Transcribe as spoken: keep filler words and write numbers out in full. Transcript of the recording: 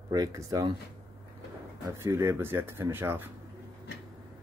Brake is down. I have a few labels yet to finish off.